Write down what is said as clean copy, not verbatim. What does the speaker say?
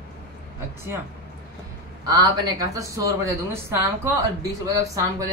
अच्छा, आपने कहा था 100 रुपये दे दूंगी शाम को और 20 रुपये आप शाम को।